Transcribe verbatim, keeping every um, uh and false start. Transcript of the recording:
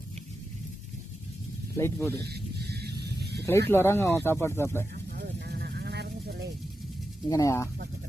Flight போகுது. ஃப்ளைட்டில் வராங்க அவன் சாப்பாடு சாப்பிட. இங்கனையா?